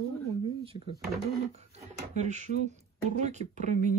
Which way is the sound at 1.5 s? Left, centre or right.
Centre.